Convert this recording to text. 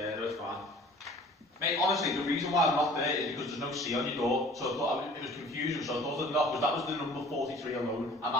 Yeah, no, it's fine. Mate, honestly, the reason why I'm not there is because there's no C on your door, so I thought it was confusing, so I thought I'd knock, because that was the number 43 alone. I'm